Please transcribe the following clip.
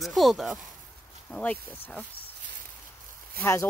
It's cool though. I like this house. It has